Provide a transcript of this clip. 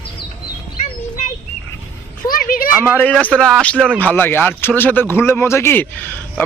আমার এই রাস্তাটা আসলে অনেক ভালো লাগে, আর ছোটোর সাথে ঘুরলে মজা কি।